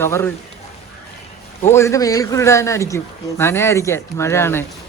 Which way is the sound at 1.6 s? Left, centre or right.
Centre.